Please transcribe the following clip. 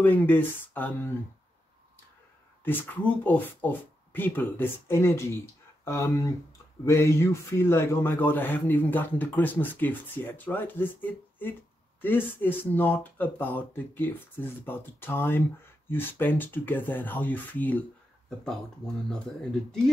This group of people, this energy, where you feel like, oh my God, I haven't even gotten the Christmas gifts yet, right? This is not about the gifts. This is about the time you spend together and how you feel about one another. And the